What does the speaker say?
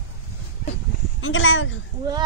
Engke.